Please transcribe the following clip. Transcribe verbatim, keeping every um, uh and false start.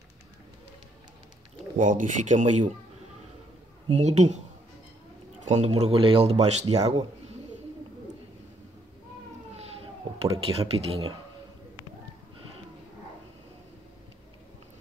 O áudio fica meio mudo quando mergulha ele debaixo de água. Vou pôr aqui rapidinho.